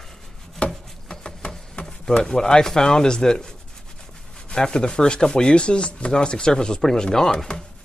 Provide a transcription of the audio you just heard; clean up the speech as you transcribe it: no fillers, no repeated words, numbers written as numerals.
But what I found is that after the first couple uses, the nonstick surface was pretty much gone.